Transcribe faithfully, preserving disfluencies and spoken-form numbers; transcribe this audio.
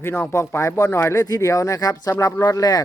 พี่น้องปองปายบ่หน่อยเลยทีเดียวนะครับสำหรับรถแรก